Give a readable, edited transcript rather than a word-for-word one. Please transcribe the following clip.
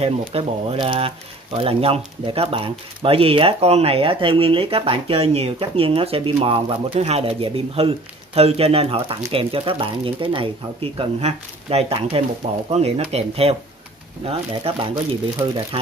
Thêm một cái bộ gọi là nhông để các bạn, bởi vì á, con này á, theo nguyên lý các bạn chơi nhiều tất nhiên nó sẽ bị mòn, và một thứ hai là dễ bị hư, cho nên họ tặng kèm cho các bạn những cái này họ khi cần ha. Đây tặng thêm một bộ có nghĩa nó kèm theo đó, để các bạn có gì bị hư là thay.